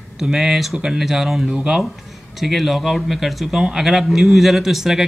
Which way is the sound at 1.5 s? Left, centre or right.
Centre.